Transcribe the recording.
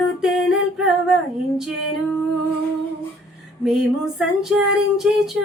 తేనెలు ప్రవహించెను. మేము సంచరించి.